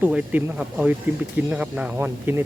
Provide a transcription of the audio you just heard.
ตู้ไอติมนะครับ เอาไอติมไปกินนะครับหน้าฮ้อนกินไอ